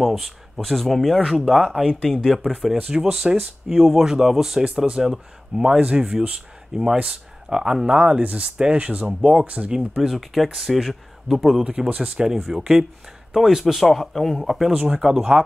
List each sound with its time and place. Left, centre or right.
0.0 s speech: centre
2.9 s speech: centre
6.7 s speech: centre
8.0 s speech: right
9.8 s speech: centre
10.1 s speech: centre
13.8 s speech: centre
14.7 s speech: centre